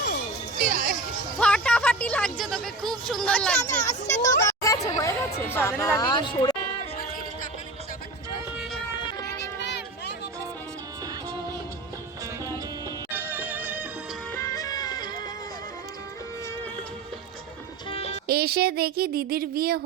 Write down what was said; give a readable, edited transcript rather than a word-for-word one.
ফাটাফাটি লাগছে তোকে, খুব সুন্দর লাগছে। হয়ে গেছে। এসে দেখি দিদির বিয়ে।